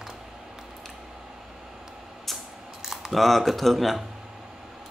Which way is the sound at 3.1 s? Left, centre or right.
Centre.